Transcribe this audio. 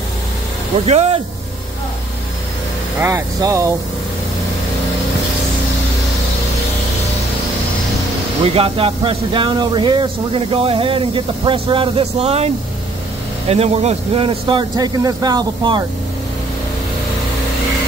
We're good? All right, so we got that pressure down over here, so we're gonna go ahead and get the pressure out of this line, and then we're gonna start taking this valve apart.